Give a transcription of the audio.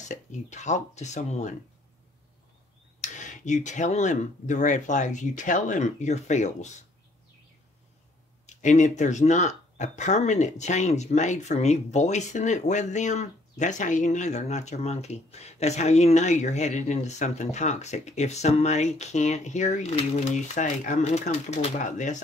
It. You talk to someone. You tell them the red flags. You tell them your feels. And if there's not a permanent change made from you voicing it with them, that's how you know they're not your monkey. That's how you know you're headed into something toxic. If somebody can't hear you when you say, I'm uncomfortable about this,